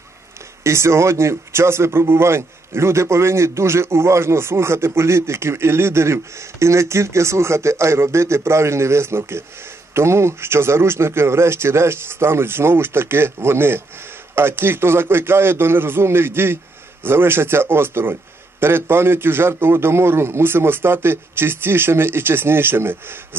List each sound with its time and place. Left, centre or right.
0.7 s speech: right